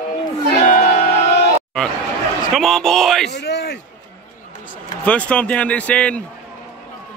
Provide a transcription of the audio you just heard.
All right. Come on, boys! First time down this end.